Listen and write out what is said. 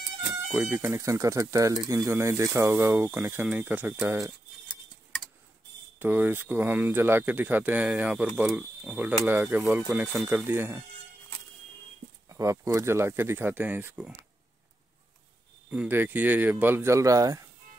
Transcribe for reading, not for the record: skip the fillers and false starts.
कोई भी कनेक्शन कर सकता है, लेकिन जो नहीं देखा होगा वो कनेक्शन नहीं कर सकता है। तो इसको हम जला के दिखाते हैं। यहाँ पर बल्ब होल्डर लगा के बल्ब कनेक्शन कर दिए हैं। अब आपको जला के दिखाते हैं इसको। देखिए ये बल्ब जल रहा है।